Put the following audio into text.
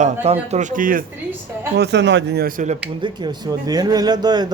Там трошки є. Побистріше. Ну, це Надіні ось ляпундики, ось один виглядає.